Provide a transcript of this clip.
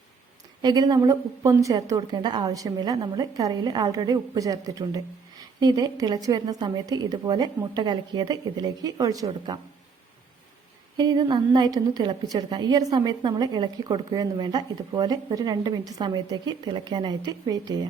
എഗ്ഗിൽ നമ്മൾ ഉപ്പൊന്നും ചേർത്ത് കൊടുക്കേണ്ട ആവശ്യമില്ല. നമ്മൾ കറിയിൽ ആൾറെഡി ഉപ്പ് ചേർത്തിട്ടുണ്ട്. ഇനി ഇത് തിളച്ച് വരുന്ന സമയത്ത് ഇതുപോലെ മുട്ട കലക്കിയത് ഇതിലേക്ക് ഒഴിച്ചു കൊടുക്കാം. ഇനി ഇത് നന്നായിട്ടൊന്ന് തിളപ്പിച്ചെടുക്കാം. ഈ ഒരു സമയത്ത് നമ്മൾ ഇളക്കി കൊടുക്കുകയൊന്നും വേണ്ട. ഇതുപോലെ ഒരു 2 മിനിറ്റ് സമയത്തേക്ക് തിളയ്ക്കാനായിട്ട് വെയിറ്റ് ചെയ്യാം.